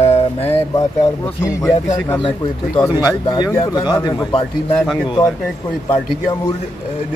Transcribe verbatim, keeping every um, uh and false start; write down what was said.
मैं बतौर वकील गया था, ना मैं कोई बतौर रिश्तेदार गया था, ना मैं कोई पार्टी मैन के तौर पे कोई पार्टी के अमूर।